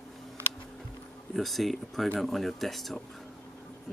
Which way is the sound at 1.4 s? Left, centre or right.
Centre.